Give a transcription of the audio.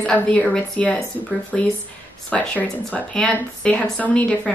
Of the Aritzia Superfleece sweatshirts and sweatpants. They have so many different